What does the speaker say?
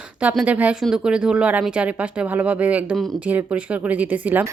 তো আপনাদের ভাইয়া সুন্দর করে ধরলো, আর আমি চারিপাশটা ভালোভাবে একদম ঝেড়ে পরিষ্কার করে দিতেছিলাম।